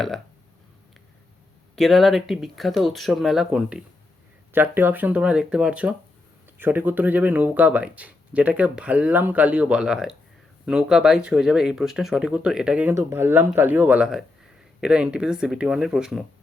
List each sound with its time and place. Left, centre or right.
1.7 s speech: centre